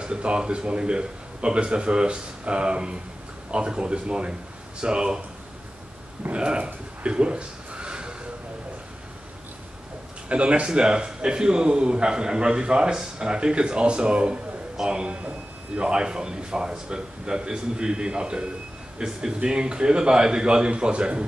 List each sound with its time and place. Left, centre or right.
0.0 s a man's voice: right
6.3 s a sound: right
10.2 s a man's voice: right